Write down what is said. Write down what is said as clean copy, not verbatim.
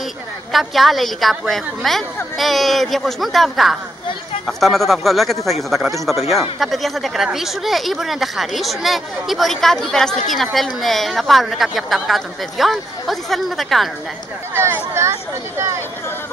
Κάποια άλλα υλικά που έχουμε διακοσμούν τα αυγά. Αυτά μετά τα αυγουλάκια τι θα γίνουν, θα τα κρατήσουν τα παιδιά; Τα παιδιά θα τα κρατήσουν ή μπορεί να τα χαρίσουν ή μπορεί κάποιοι περαστικοί να θέλουν να πάρουν κάποια από τα αυγά των παιδιών, ό,τι θέλουν να τα κάνουν.